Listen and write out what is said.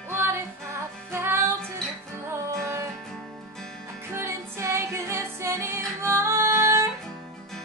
What if I fell to the floor? I couldn't take this anymore.